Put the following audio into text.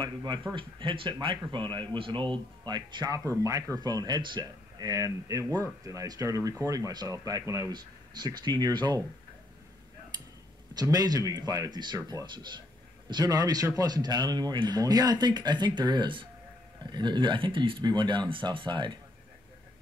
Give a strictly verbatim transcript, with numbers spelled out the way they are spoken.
My, my first headset microphone, I, was an old like chopper microphone headset, and it worked. And I started recording myself back when I was sixteen years old. It's amazing what you can find at these surpluses. Is there an Army surplus in town anymore in Des Moines? Yeah, I think I think there is. I think there used to be one down on the south side.